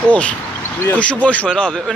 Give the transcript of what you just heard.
Olsun. Kuşu boş ver abi.